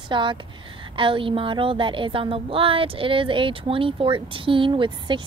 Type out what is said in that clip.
Stock LE model that is on the lot. It is a 2014 with